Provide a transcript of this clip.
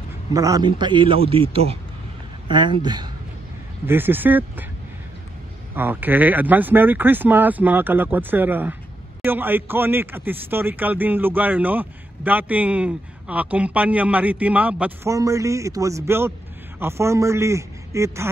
Maraming pailaw dito. And this is it. Okay, advance Merry Christmas mga kalakwatsera. Yung iconic at historical din lugar, no? Dating Kumpanya Maritima, but formerly it was built, formerly it